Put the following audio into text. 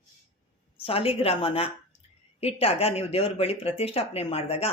ಸಾಲಿಗ್ರಾಮನ ಇಟ್ಟಾಗ ನೀವು ದೇವ್ರ ಬಳಿ ಪ್ರತಿಷ್ಠಾಪನೆ ಮಾಡಿದಾಗ.